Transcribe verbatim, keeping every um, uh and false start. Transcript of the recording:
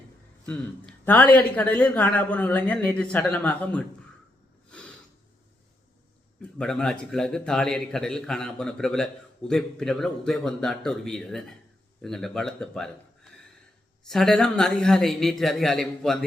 ம் தாளையடி கடலில் காணா போன இளைஞன் நேற்று சடலமாக மீட்பு. வடமராட்சி கிழக்கு தாளையடி கடலில் காணாம போன பிரபல உதய பிரபல உதயபந்தாட்ட ஒரு வீரர். எங்கள்ட பலத்தை பாருங்க. சடலம் அதிகாலை நேற்று அதிகாலை முப்பாம்.